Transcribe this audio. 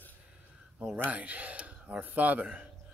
All right, our Father,